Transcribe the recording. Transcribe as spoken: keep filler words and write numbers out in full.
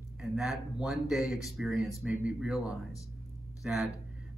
And that one day experience made me realize that.